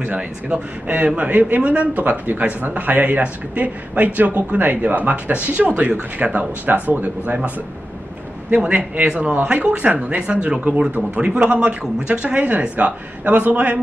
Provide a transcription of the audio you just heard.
じゃないんですけど、まあ、M なんとかっていう会社さんが早いらしくて、まあ、一応国内ではマキタ市場という書き方をしたそうでございます。でもね、その、ハイコーキさんのね、36V もトリプルハンマー機構むちゃくちゃ早いじゃないですか。やっぱその辺